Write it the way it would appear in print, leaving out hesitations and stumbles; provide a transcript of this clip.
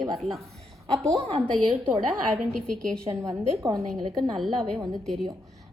வரலாம். அப்போது அந்த எழுத்தோட ஐடென்டிஃபிகேஷன் வந்து குழந்தைங்களுக்கு நல்லாவே வந்து தெரியும்.